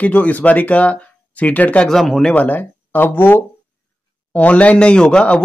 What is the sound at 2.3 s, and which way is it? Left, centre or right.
Speech, left.